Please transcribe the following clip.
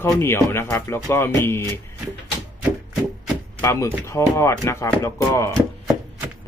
ข้าวเหนียวนะครับ แล้วก็มี ปลาหมึกทอดนะครับ แล้วก็